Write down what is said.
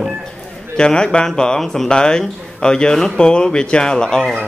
ចឹងហើយបានព្រះអង្គសម្ដែងឲ្យយើងនឹងពោលវាចាល្អ។